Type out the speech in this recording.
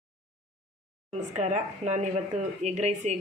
ನಮಸ್ಕಾರ. ನಾನಿವತ್ತು egg rice.